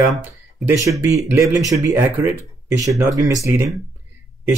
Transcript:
Labeling should be accurate. It should not be misleading. It